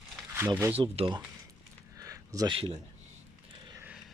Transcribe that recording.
Nawozów do zasileń.